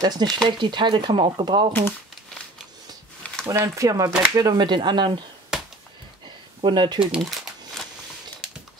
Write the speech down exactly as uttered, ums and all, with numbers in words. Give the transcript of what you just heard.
Das ist nicht schlecht, die Teile kann man auch gebrauchen. Und dann viermal Black Widow mit den anderen Wundertüten.